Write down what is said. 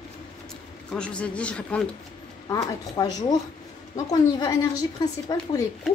Comme je vous ai dit, je réponds 1 à 3 jours. Donc on y va, énergie principale pour les couples.